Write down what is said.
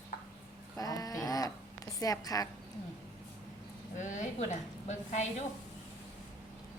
ปาดแซ่บคัก เอ้ยพูดอ่ะ เบิ่งไข่ดู